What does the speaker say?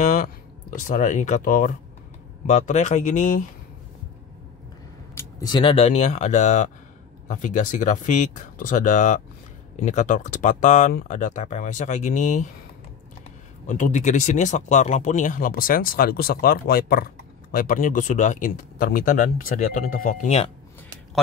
Terus ada indikator baterai kayak gini. Di sini ada ini ya, ada navigasi grafik, terus ada indikator kecepatan, ada TPMS-nya kayak gini. Untuk di kiri sini saklar lampu nih ya, lampu sen sekaligus saklar wiper. Wipernya juga sudah intermittent dan bisa diatur interval waktunya. Kalau